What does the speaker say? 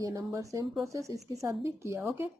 ये number same process इसके साथ भी किया। ओके।